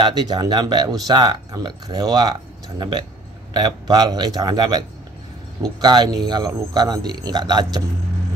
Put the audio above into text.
Hati jangan sampai rusak, sampai gerewak, jangan sampai tebal, jangan sampai luka ini. Kalau luka nanti nggak tajam.